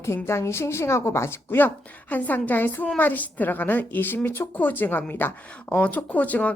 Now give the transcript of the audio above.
굉장히 싱싱하고 맛있고요. 한 상자에 20마리씩 들어가는 이신미 초코오징어입니다. 초코오징어.